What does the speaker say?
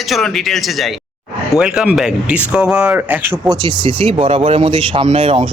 চলুন ডিটেলসে যাই। Welcome back. Discover 125 CC বরাবরের মধ্যে সামনের অংশ।